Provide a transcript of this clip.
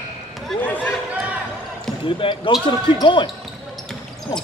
Get it back. Go to the, keep going. Come on.